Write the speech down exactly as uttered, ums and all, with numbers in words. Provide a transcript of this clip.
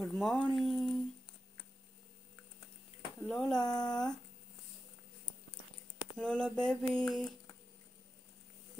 Good morning Lola, Lola baby.